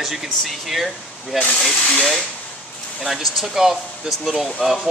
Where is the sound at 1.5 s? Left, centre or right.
Centre.